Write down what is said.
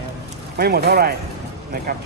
ไม่หมดเท่าไหร่นะครับ